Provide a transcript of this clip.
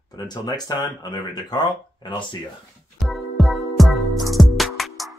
But until next time, I'm Everett DeCarl, and I'll see ya.